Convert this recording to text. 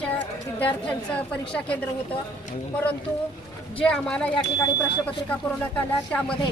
विद्यार्थ्यांचं परीक्षा केंद्र होतं, परंतु जे आम्हाला या ठिकाणी प्रश्नपत्रिका पुरवण्यात आल्या त्यामध्ये.